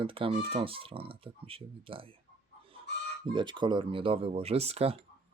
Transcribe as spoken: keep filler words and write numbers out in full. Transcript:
Wędkami w tą stronę, tak mi się wydaje. Widać kolor miodowy łożyska.